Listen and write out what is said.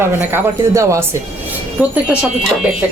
হবে না, কাভার কিন্তু দেওয়া আছে, প্রত্যেকটার সাথে থাকবে একটা।